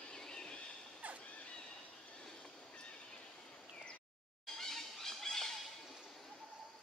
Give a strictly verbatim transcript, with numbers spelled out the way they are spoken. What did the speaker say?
(no speech)